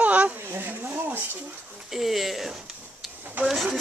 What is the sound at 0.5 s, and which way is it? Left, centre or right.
Speech, right.